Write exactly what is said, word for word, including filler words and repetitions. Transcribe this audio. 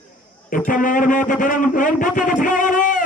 ఇక్కడ దూరం లైన్ పూర్తి తెచ్చుకోవాలి.